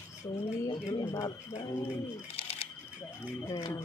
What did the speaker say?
सोनी अपने बाप गया।